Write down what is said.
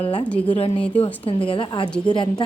జిగురు అనేది వస్తుంది కదా, ఆ జిగురు అంతా.